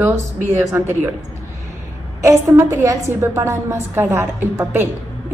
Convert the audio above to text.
Los videos anteriores. Este material sirve para enmascarar el papel.